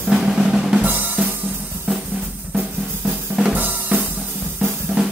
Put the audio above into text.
(no speech)